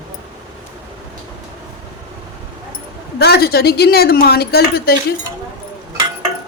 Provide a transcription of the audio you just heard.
దా చుచ్చా, నీ గిన్నె ఏదమ్మా, నీకు కలిపిస్తాయి.